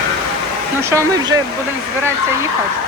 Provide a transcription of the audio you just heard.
Ну що, ми вже будемо збиратися їхати.